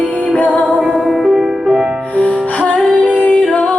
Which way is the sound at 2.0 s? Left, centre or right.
Left.